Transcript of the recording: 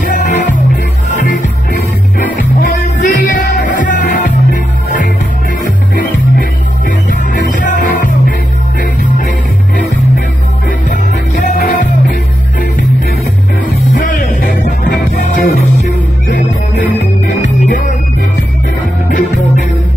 How you feeling?